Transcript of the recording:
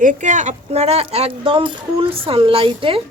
একে আপনারা একদম ফুল সানলাইটে।